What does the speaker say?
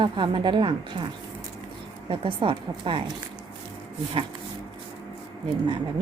พับมาด้านหลังค่ะ แล้วก็สอดเข้าไป นี่ค่ะ ดึงมาแบบนี้